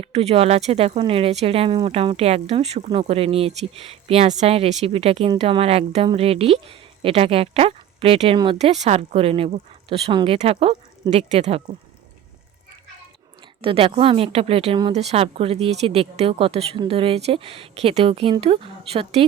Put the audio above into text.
একটু জল আছে দেখো, নেড়ে চেড়ে আমি মোটামুটি একদম শুকনো করে নিয়েছি। পেঁয়াজ সাইয়ের রেসিপিটা কিন্তু আমার একদম রেডি। এটাকে একটা প্লেটের মধ্যে সার্ভ করে নেব। তো সঙ্গে থাকো, দেখতে থাকো। তো দেখো আমি একটা প্লেটের মধ্যে সার্ভ করে দিয়েছি। দেখতেও কত সুন্দর হয়েছে, খেতেও কিন্তু সত্যিই।